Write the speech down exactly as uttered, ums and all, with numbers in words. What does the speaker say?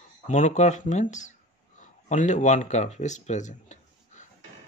Monocarp means only one carp is present.